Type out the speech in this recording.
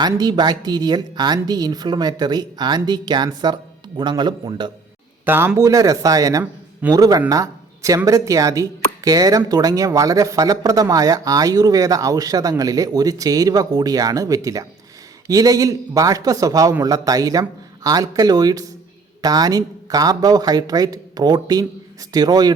Anti bacterial, anti inflammatory, anti cancer ഗുണങ്ങളും ഉണ്ട്. താമ്പൂല രസായനം, മുറിവെണ്ണ, ചെമ്പരത്യാദി, കേരം തുടങ്ങിയ വളരെ ഫലപ്രദമായ ആയുർവേദ ഔഷധങ്ങളിലെ ഒരു ചേരുവ കൂടിയാണ് വെറ്റില. ഇലയിൽ ബാഷ്പ സ്വഭാവമുള്ള തൈലം, alkaloids, tannin, carbohydrate, protein, steroid.